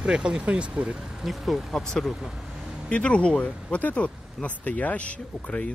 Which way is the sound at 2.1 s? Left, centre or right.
Centre.